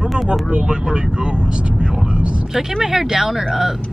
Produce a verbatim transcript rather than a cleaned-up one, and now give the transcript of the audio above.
I don't know where all my money goes, to be honest. Should I keep my hair down or up?